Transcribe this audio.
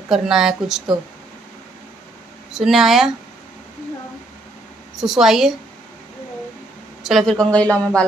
करना है कुछ तो। सुनने आया? सुसु आइए। चलो फिर कंघी लाओ, मैं बाल।